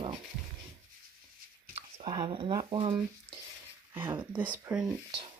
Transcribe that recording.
Well. So I have that one, I have this print.